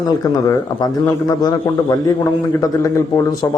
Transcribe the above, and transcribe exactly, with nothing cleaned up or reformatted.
നിൽക്കുന്നത്. അപ്പം അഞ്ചിൽ നിൽക്കുന്ന ബുധനെ കൊണ്ട് വലിയ ഗുണമൊന്നും കിട്ടത്തില്ലെങ്കിൽ പോലും.